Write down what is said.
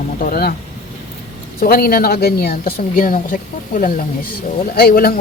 Motor na. So kanina nakaganyan, tapos nung ginanon ko, sabi ko, parang walang langis. So wala, ay walang.